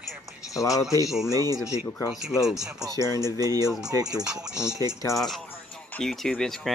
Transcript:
A lot of people, millions of people across the globe, are sharing the videos and pictures on TikTok, YouTube, Instagram.